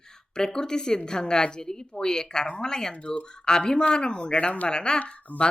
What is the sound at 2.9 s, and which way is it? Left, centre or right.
Speech, left.